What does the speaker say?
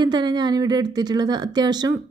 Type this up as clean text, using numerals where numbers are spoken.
തന്നെ ഞാനിവിടെ എടുത്തിട്ടുള്ളത് അത്യാവശ്യം